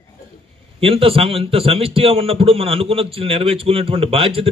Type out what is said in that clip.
ఇంత సమిష్టిగా ఉన్నప్పుడు మనం అనుకున్నది నెరవేర్చుకున్నటువంటి బాధ్యత.